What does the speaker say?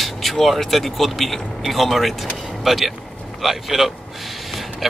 2 hours that you could be in home already. But yeah, life, you know.